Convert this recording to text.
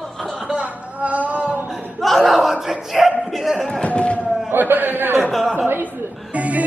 让我去见面。什么意思？